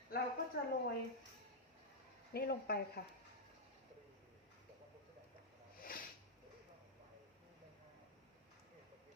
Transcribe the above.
เราก็จะโรย นี่ลงไปค่ะ